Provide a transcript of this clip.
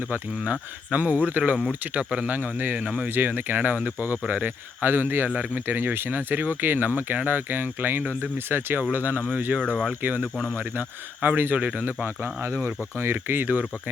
பார்த்திங்கன்னா நம்ம ஊர் திருவிழா முடிச்சிட்ட அப்புறம் தாங்க வந்து நம்ம விஜய் வந்து கனடா வந்து போக போகிறாரு. அது வந்து எல்லாருக்குமே தெரிஞ்ச விஷயம் தான். சரி ஓகே, நம்ம கனடா கிளைண்ட் வந்து மிஸ் ஆச்சு, அவ்வளோதான், நம்ம விஜயோட வாழ்க்கையே வந்து போன மாதிரி தான் அப்படின்னு சொல்லிட்டு வந்து பார்க்கலாம். அதுவும் ஒரு பக்கம் இருக்குது, இது ஒரு பக்கம்.